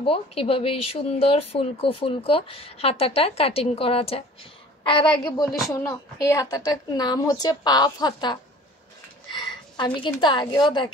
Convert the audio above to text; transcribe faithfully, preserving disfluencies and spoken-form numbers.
কিভাবে এই সুন্দর ফুলকো ফুলকো হাতাটা কাটিং করা যায়। এর আগে বলি শোনো, এই হাতাটার নাম হচ্ছে পাফ হাতা। আমি কিন্তু আগেও দেখ।